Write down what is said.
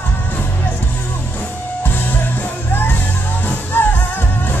Yes, you do. When you're laying on the line.